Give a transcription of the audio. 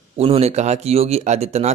उन्होंने कहा कि योगी आदित्यनाथ।